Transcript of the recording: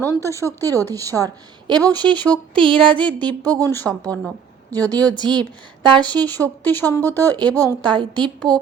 অনন্ত শক্তির অধীশ্বর এবং সেই শক্তি রাজের দিব্যগুণ সম্পন্ন। যদিও জীব তার সেই শক্তি সম্ভূত এবং তাই দিব্য।